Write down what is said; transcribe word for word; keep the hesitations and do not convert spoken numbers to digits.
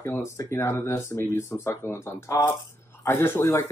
Succulents sticking out of this and maybe some succulents on top. I just really like